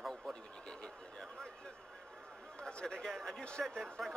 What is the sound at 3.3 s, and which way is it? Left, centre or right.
Speech, centre.